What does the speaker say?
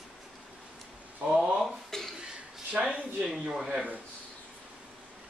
Of changing your habits.